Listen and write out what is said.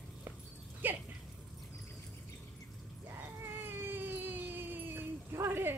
Get it. Yay! Got it.